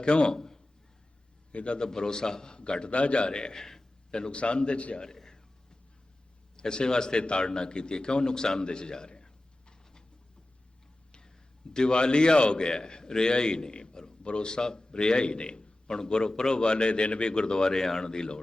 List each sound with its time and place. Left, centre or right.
0.0 s a man's voice: left
1.5 s a man's voice: left
4.1 s a man's voice: left
4.9 s a man's voice: centre
6.6 s a man's voice: left
11.7 s a man's voice: left